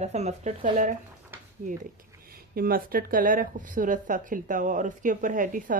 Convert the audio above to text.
सा mustard colour है, ये देखिए ये मस्टर्ड कलर है, खूबसूरत सा खिलता हुआ, और उसके ऊपर है जी।